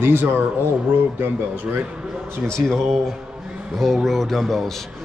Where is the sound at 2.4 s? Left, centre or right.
Centre.